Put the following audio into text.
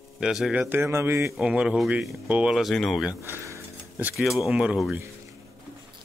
जैसे कहते हैं ना भी उम्र हो गई, वो वाला सीन हो गया, इसकी अब उम्र हो गई।